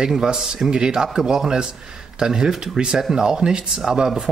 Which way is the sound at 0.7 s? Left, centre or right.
Right.